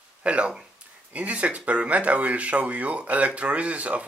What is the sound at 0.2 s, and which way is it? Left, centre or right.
Speech, right.